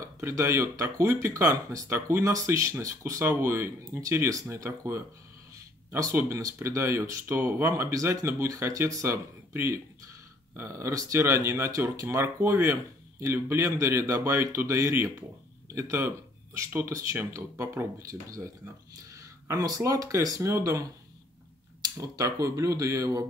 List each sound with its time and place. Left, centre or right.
0.0 s speech: right
1.9 s speech: right
4.6 s speech: right
5.9 s speech: right
19.1 s speech: right
22.0 s speech: right